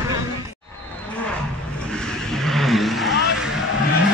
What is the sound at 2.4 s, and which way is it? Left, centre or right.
Vehicle, centre.